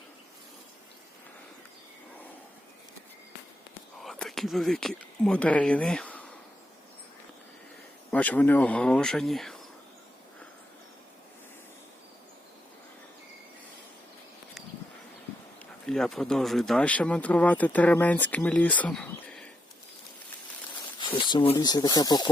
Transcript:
Отакі великі модрини. Бачу, вони огорожені. Я продовжую далі мандрувати Теременським лісом. Щось в цьому лісі таке.